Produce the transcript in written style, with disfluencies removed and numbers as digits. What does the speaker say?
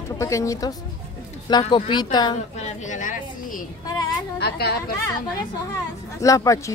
Los pequeñitos. Las copitas. Para regalar así. Para darlos a cada persona. Por eso, ajá. Las pachitas.